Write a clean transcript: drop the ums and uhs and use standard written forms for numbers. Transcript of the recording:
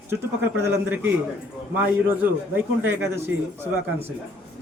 చుట్టుపక్కల ప్రజలందరికీ మా ఈరోజు వైకుంఠ ఏకాదశి శుభాకాంక్షలు.